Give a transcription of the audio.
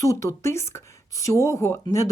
Суто тиск цього не.